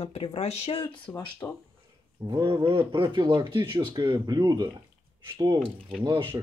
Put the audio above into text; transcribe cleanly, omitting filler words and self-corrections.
Превращаются во что? В профилактическое блюдо, что в наших